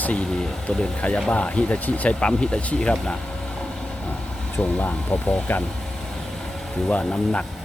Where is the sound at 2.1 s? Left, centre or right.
Left.